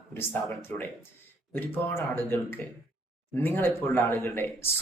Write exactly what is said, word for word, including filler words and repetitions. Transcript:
ഒരു സ്ഥാപനത്തിലൂടെ ഒരുപാട് ആളുകൾക്ക്, നിങ്ങളെപ്പോലുള്ള ആളുകളുടെ.